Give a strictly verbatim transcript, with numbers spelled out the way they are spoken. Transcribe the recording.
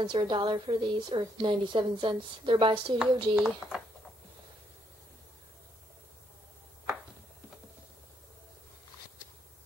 Or a dollar for these, or ninety-seven cents. They're by Studio G.